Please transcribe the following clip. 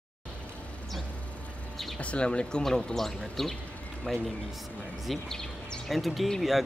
Assalamualaikum warahmatullahi wabarakatuh. My name is Azim, and today we are